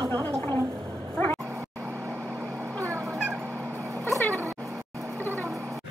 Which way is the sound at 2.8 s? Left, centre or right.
Centre.